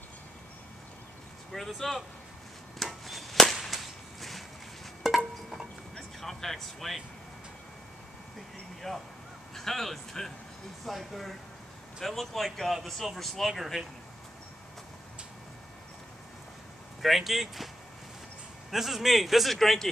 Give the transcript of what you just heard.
Square this up. Nice compact swing. Thing ate me up. That was Inside third. That looked like the Silver Slugger hitting. Greinke? This is me. This is Greinke.